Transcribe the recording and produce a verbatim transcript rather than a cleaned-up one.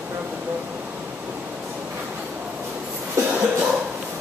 Probably.